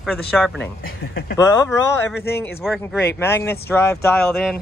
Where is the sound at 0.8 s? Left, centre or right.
Left.